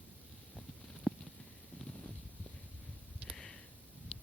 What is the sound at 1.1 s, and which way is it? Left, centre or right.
Clip-clop, left.